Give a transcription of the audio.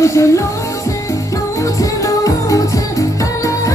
是如此如此如此。